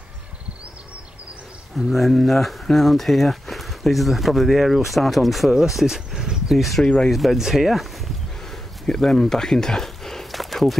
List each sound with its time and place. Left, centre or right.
1.8 s speech: centre
6.5 s speech: centre
8.8 s speech: centre